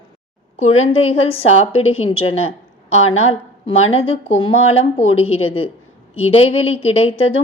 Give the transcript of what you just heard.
குழந்தைகள் சாப்பிடுகின்றன. ஆனால் மனது கும்மாளம் போடுகிறது. இடைவெளி கிடைத்ததும்.